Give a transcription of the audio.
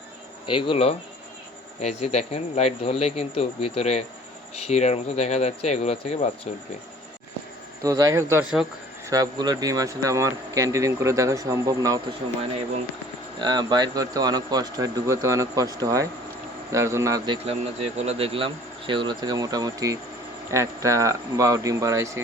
এইগুলো এই যে দেখেন, লাইট ধরলে কিন্তু ভিতরে শিরার মতো দেখা যাচ্ছে, এগুলো থেকে বাচ্চা উঠবে। তো যাই হোক দর্শক, সবগুলো ডিম আসলে আমার ক্যান্টিনিং করে দেখা সম্ভব না, অত সময় না, এবং বাইর করতে অনেক কষ্ট হয়, ঢুকতে অনেক কষ্ট হয়, যার জন্য আর দেখলাম না। যেগুলো দেখলাম সেগুলো থেকে মোটামুটি একটা বাও ডিম বাড়াইছে।